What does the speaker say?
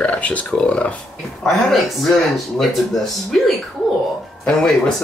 Scratch is cool enough. I haven't really looked at this. Really cool. And wait, what's